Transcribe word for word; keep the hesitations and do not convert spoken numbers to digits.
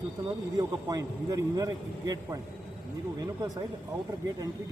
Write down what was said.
చూస్తున్నారు, ఇది ఒక పాయింట్, ఇది inner gate point. మీరు వెనుక side outer gate entry.